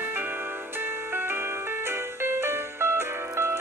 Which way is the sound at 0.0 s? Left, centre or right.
Right.